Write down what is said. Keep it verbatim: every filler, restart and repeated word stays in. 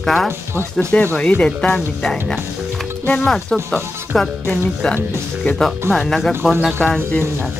か保湿成分入れたみたいな。で、まあちょっと使ってみたんですけど、まあ中こんな感じになっ